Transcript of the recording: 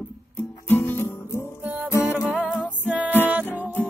Круг оборвался, друг.